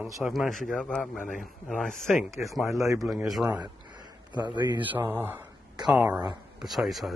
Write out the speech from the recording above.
I've managed to get that many, and I think, if my labelling is right, that these are Cara potatoes.